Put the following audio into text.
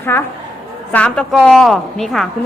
คะ3ตะกอนี่ค่ะคุณ